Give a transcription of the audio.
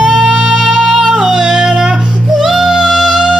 And I